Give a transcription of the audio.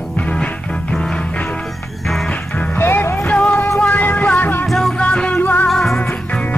Tlawmmual khua hi Zogam nuam.